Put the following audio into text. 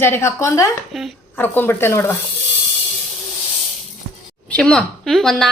ಜಾರಿಗೆ ಹಾಕೊಂಡ ಹರ್ಕೊಂಡ್ಬಿಡ್ತೇನೆ ನೋಡುವ. ಶಿಮ್ಮ, ಒಂದು.